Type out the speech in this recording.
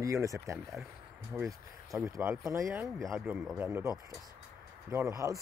9 september. Nu har vi tagit ut valparna igen. Vi hade dem varenda dag förstås. Då har de.